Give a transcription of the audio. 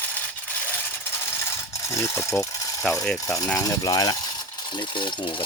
อันนี้ก็ปกเสาเอกเสานางเรียบร้อยละ อันนี้คือหูกระ